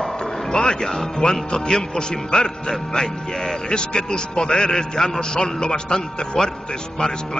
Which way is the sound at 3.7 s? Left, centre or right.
Left.